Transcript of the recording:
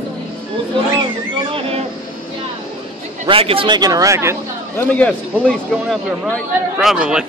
What's going on? What's going on here? Racket's making a racket. Let me guess, police going after him, right? Probably.